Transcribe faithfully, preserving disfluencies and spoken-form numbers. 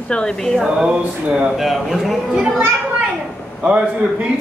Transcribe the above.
Jelly bean. Oh, snap. The orange one? Do the black one. All right, it's either peach.